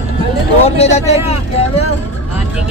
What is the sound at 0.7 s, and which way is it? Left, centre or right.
Speech, centre.